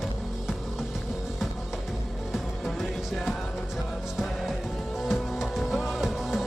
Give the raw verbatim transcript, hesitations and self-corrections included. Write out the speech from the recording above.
Reach out and touch faith.